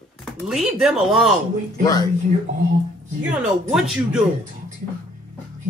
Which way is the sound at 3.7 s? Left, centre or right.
Centre.